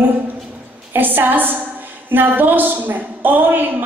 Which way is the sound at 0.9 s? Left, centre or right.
Right.